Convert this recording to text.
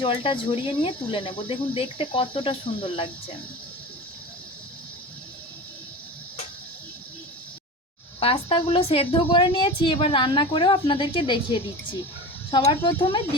জলটা ঝরিয়ে নিয়ে তুলে নেব। দেখুন দেখতে কতটা সুন্দর লাগছে। পাস্তাগুলো সেদ্ধ করে নিয়েছি, এবার রান্না করেও আপনাদেরকে দেখিয়ে দিচ্ছি। সবার প্রথমে।